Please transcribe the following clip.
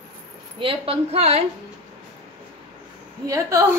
ये पंखा है, ये तो।